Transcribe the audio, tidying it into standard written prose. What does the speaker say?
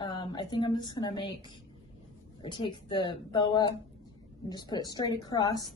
I think I'm just gonna take the boa and just put it straight across.